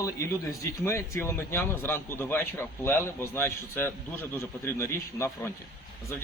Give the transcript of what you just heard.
І люди з дітьми цілими днями зранку до вечора плели, бо знають, що це дуже-дуже потрібна річ на фронті.